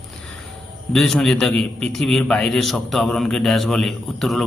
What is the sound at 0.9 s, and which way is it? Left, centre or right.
A man's voice, centre.